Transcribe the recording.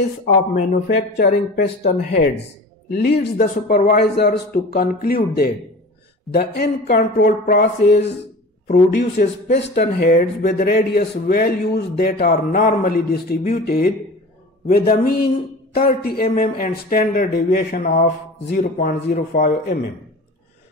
Of manufacturing piston heads leads the supervisors to conclude that the InControl process produces piston heads with radius values that are normally distributed with a mean 30 mm and standard deviation of 0.05 mm.